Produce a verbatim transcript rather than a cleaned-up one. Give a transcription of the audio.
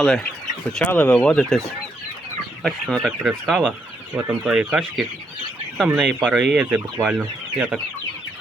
Але почали виводитись. Бачите, вона так привстала, от там тої качки. Там в неї пара яєць буквально. Я так.